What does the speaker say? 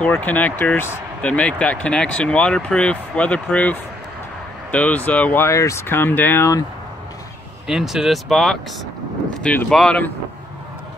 Four connectors that make that connection waterproof, weatherproof. Those wires come down into this box through the bottom.